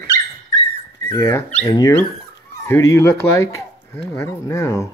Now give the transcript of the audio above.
Yeah, and you? Who do you look like? Oh, I don't know.